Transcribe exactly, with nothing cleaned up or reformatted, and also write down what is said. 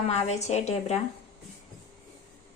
આવે છે ઢેબરા.